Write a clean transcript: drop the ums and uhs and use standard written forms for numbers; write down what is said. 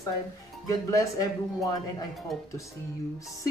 Time. God bless everyone and I hope to see you.